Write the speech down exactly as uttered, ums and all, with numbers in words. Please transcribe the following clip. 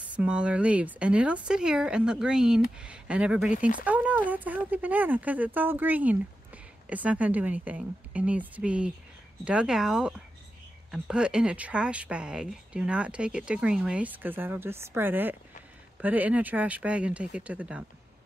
Smaller leaves, and it'll sit here and look green, and everybody thinks, oh no, that's a healthy banana because it's all green. It's not gonna do anything. It needs to be dug out and put in a trash bag. Do not take it to green waste because that'll just spread it. Put it in a trash bag and take it to the dump.